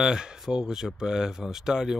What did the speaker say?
Volgers van het stadion.